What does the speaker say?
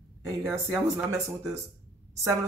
And you guys see, I was not messing with this. 7.